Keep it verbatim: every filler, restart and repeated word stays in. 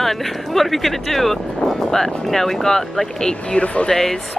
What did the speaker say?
What are we gonna do? But no, we've got like eight beautiful days.